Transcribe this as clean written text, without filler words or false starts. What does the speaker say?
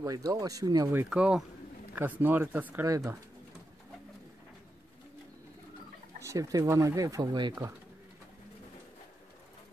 Baidau, aš jų nevaikau, kas nori, tas skraido. Šiaip tai vanagai pavaiko.